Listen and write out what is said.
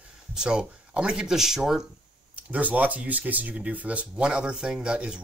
So I'm going to keep this short. There's lots of use cases you can do for this. One other thing that is